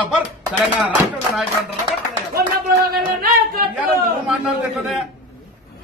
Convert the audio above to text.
తెలంగాణ రాష్ట్రంలో నాయకులు అంటారు. ఇవాళ నువ్వు మాట్లాడితే ఎట్లనే?